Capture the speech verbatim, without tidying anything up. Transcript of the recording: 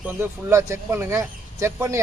வந்து ஃபுல்லாக செக் பண்ணுங்க. செக் பண்ணி.